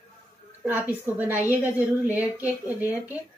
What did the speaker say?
आप इसको बनाइएगा ज़रूर layer cake.